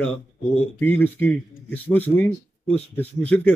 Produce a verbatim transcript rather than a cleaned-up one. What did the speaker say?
वो अपील उसकी डिसमिस हुई। उस डिसमिसल के।